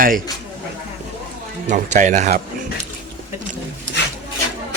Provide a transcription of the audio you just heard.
น้องใจนะครับ